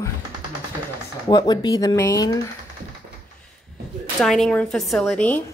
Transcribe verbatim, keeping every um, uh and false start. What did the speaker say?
What would be the main dining room facility.